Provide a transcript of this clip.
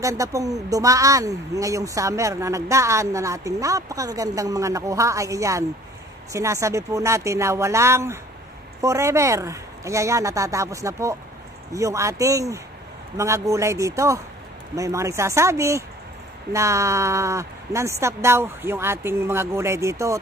Ganda pong dumaan ngayong summer na nagdaan na nating napakagandang mga nakuha ay ayan. Sinasabi po natin na walang forever. Kaya yan, natatapos na po yung ating mga gulay dito. May mga nagsasabi na non-stop daw yung ating mga gulay dito.